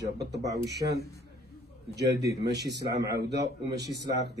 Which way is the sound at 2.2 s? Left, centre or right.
Right.